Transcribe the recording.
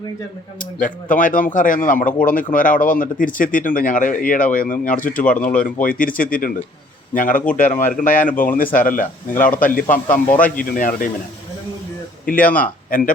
വ്യക്തമായിട്ട് നമുക്കറിയാവുന്ന നമ്മുടെ കൂടെ നിൽക്കുന്നവർ അവിടെ വന്നിട്ട് തിരിച്ചെത്തിയിട്ടുണ്ട്. ഞങ്ങളുടെ ഈ ഇടവയിൽ നിന്നും ഞങ്ങളുടെ ചുറ്റുപാടുന്നുള്ളവരും പോയി തിരിച്ചെത്തിയിട്ടുണ്ട്. ഞങ്ങളുടെ കൂട്ടുകാരന്മാർക്കുണ്ടായ അനുഭവങ്ങൾ നിസ്സാരമല്ല. നിങ്ങളവിടെ തല്ലി തമ്പോറാക്കിയിട്ടുണ്ട് ഞങ്ങളുടെ ടീമിനെ. ഇല്ല എന്നാ എന്റെ.